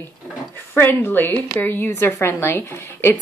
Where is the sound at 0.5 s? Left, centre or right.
Left.